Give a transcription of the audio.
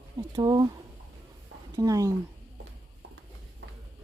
Ito, 59.